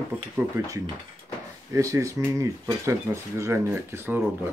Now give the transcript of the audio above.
По какой причине? Если изменить процентное содержание кислорода